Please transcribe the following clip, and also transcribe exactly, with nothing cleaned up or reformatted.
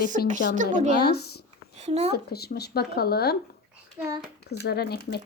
Fincanlarımız Şuna sıkışmış. Bakalım. Kızaran ekmek.